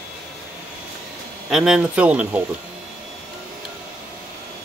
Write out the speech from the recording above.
And then the filament holder.